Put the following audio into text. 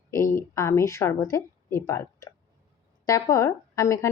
এই আমের শরবতের এই পাল্পটা। তারপর আমি এখানে।